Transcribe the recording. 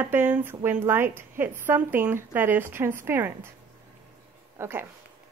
Happens when light hits something that is transparent. Okay.